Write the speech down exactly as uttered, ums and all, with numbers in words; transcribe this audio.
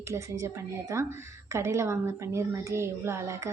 வீட்டில் செஞ்ச பன்னீர் தான். கடையில் வாங்கின பன்னீர் மாதிரியே எவ்வளோ அழகாக.